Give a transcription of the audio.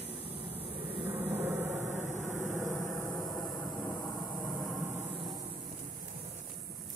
(no speech)